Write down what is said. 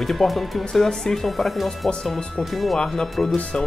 Muito importante que vocês assistam para que nós possamos continuar na produção.